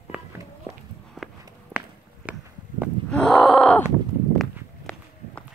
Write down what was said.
Oh.